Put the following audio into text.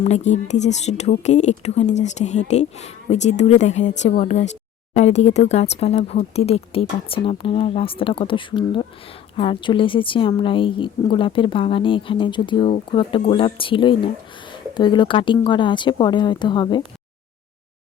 আমরা গেট দিয়ে জাস্ট ঢুকে একটুখানি জাস্ট হেঁটে ওই যে দূরে দেখা যাচ্ছে বটগাছ, চারিদিকে তো গাছপালা ভর্তি দেখতেই পাচ্ছেন আপনারা। রাস্তাটা কত সুন্দর। আর চলে এসেছি আমরা এই গোলাপের বাগানে। এখানে যদিও খুব একটা গোলাপ ছিলই না, তো এগুলো কাটিং করা আছে, পরে হয়তো হবে।